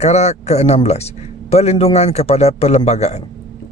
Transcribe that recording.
Perkara ke-16, Perlindungan kepada Perlembagaan.